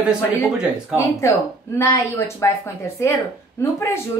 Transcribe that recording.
Venceu o Nippo Jazz, calma. Então, o Atibaia ficou em terceiro, no pré-júnior.